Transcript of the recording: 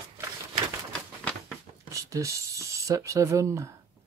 This step 7.